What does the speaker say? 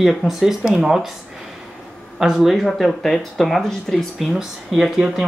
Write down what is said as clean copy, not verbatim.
Com cesto em inox, azulejo até o teto, tomada de 3 pinos, e aqui eu tenho